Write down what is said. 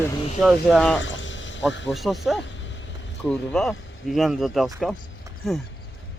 Myślałem, że ja odpuszczę se? Kurwa, Vivian Dodowska.